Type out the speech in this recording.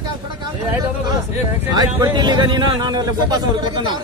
ಆಯ್ತು, ಕೊಡ್ತೀನಿ ಈಗ ನೀನು. ನಾನು ಅಲ್ಲಿ ವಾಪಸ್ ಅವ್ರಿಗೆ ಕೊಡ್ತಾನೆ.